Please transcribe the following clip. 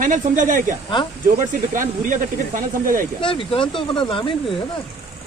Final समझा जाए क्या? हाँ? जोबट से विक्रांत भूरिया का टिकट फाइनल समझा जाए क्या? नहीं, विक्रांत तो अपना नाम ही नहीं है ना।